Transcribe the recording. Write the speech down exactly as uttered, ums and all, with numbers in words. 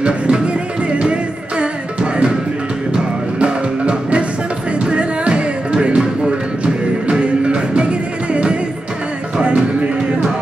اجري لرزقك خليها لا لا، الشمس طلعت والملك لله. اجري لرزقك خليها.